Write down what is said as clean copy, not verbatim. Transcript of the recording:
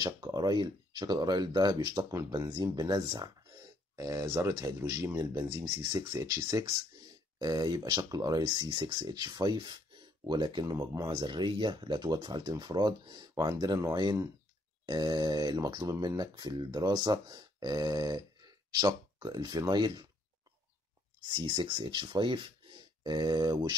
شق aryl. شق ال aryl ده بيشتق من البنزين بنزع ذرة هيدروجين من البنزين C6H6، يبقى شق ال aryl C6H5، ولكنه مجموعة ذرية لا توجد في حالة انفراد. وعندنا نوعين اللي مطلوب منك في الدراسة، شق الفينايل C6H5.